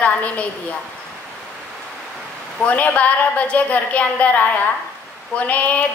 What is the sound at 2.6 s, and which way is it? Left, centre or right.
A woman's voice, left.